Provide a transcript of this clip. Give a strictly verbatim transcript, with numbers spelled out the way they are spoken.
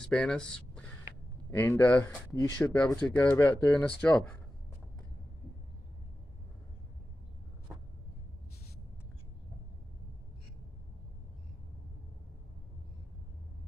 Spanners, and uh, you should be able to go about doing this job.